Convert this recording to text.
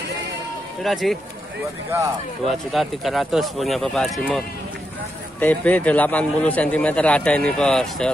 Sudah Ji? 2.300 punya Bapak Haji Mo. TB 80 cm ada ini bos.